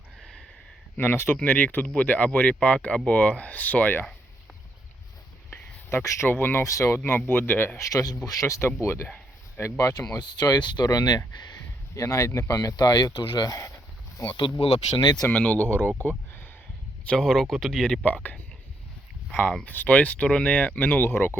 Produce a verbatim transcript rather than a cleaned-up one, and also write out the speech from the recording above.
На наступний рік тут буде або ріпак, або соя. Так що воно все одно буде, щось, бу- щось та буде. Як бачимо, ось з цієї сторони, я навіть не пам'ятаю, то вже. О, тут була пшениця минулого року. Цього року тут є ріпак. А з тої сторони минулого року.